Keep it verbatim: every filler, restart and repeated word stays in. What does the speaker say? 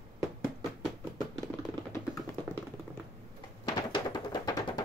(no speech)